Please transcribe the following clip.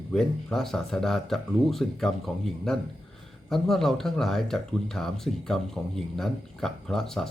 เว้นพระศาสดาจักรู้ซึ่งกรรมของหญิงนั่น อันว่าเราทั้งหลายจักทูลถามซึ่งกรรมของหญิงนั้นกับพระศา